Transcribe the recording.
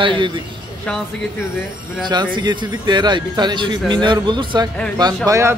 Girdik. Şansı getirdi Bülent Bey. Şansı getirdik de Eray, bir tane şu minör bulursak Evet, inşallah. ben bayağı.